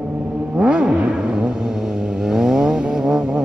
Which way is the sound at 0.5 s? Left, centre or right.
Centre.